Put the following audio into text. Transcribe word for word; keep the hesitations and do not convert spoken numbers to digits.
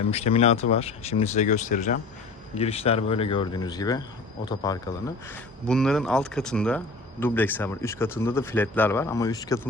Müştemilatı var. Şimdi size göstereceğim. Girişler böyle gördüğünüz gibi otopark alanı. Bunların alt katında dubleksler var. Üst katında da flatler var ama üst katında